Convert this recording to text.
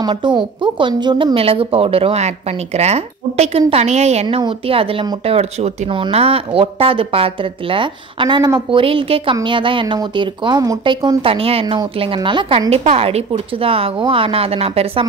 மட்டும் உப்பு, கொஞ்சோண்டு மிளகு பவுடரும் ஆட் பண்ணிக்கிறேன். முட்டைக்குன்னு தனியாக எண்ணெய் ஊற்றி அதில் முட்டை உடச்சி ஊற்றினோன்னா ஒட்டாது பாத்திரத்தில். ஆனால் நம்ம பொரியலுக்கே கம்மியாக தான் எண்ணெய் ஊற்றிருக்கோம். முட்டைக்கும் தனியாக எண்ணெய் ஊற்றலைங்கிறனால கண்டிப்பாக அடி பிடிச்சி தான் ஆகும். ஆனால் அதை நான் பெருசாக